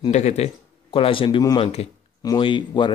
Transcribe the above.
Ndekete collagène bi mu manqué mooy waral.